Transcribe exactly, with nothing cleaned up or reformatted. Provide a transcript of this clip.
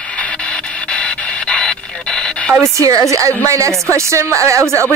I was here. I was, I, my next question, I, I was opening.